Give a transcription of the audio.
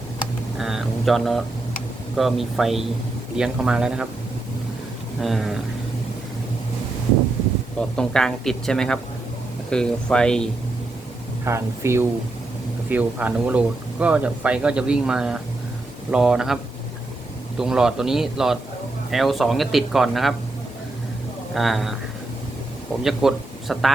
วงจรเรา ก็มีไฟเลี้ยงเข้ามาแล้วนะครับ หลอดตรงกลางติดใช่ไหมครับ ก็คือไฟ ผ่านฟิวส์ ฟิวส์ผ่าน overload ก็จะไฟก็จะวิ่งมา รอนะครับ ตรงหลอดตัวนี้หลอด L2 จะติดก่อนนะครับ ผมจะกดสตาร์ท